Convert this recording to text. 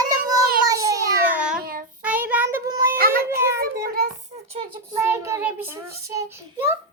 De bu mayoyu. Ay, ben de bu mayoyu Ama kızım, burası çocuklara göre bir şey yok.